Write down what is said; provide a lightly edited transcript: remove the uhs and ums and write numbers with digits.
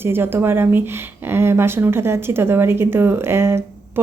যতবার আমি বাসন উঠাতে যাচ্ছি ততবারই কিন্তু।